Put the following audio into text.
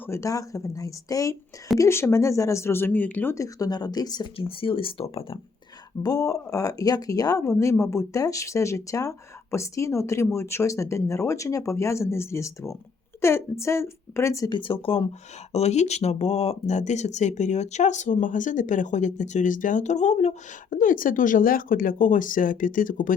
Goeiedag, have a nice day. Більше мене зараз зрозуміють люди, хто народився в кінці листопада. Бо, як і я, вони, мабуть, теж все життя постійно отримують щось на день народження, пов'язане з Різдвом. Це, в принципі, цілком логічно, бо десь у цей період часу магазини переходять на цю різдвяну торговлю, ну і це дуже легко для когось піти купити.